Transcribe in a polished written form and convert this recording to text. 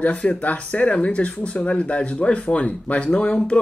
afetar seriamente as funcionalidades do iPhone, mas não é um